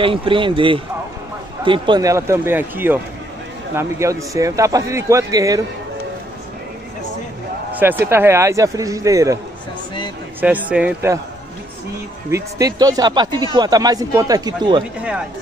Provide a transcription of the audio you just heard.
Empreender. Tem panela também aqui, ó. Na Miguel de Sena. Tá a partir de quanto, guerreiro? 60. R$ 60 e a frigideira? 60. 60. 25. 20. Tem todos. A partir de quanto? A mais em conta aqui tua? R$ 20.